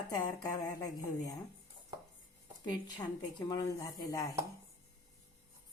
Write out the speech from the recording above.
तयार करायला घेऊया. पीठ छानपैकी मळून झालेलं आहे.